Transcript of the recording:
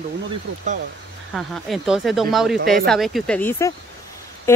Uno disfrutaba. Ajá. Entonces, don Mauri, usted sabe que usted dice.